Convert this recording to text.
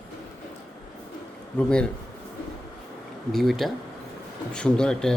রুমের ভিউ এটা খুব সুন্দর একটা।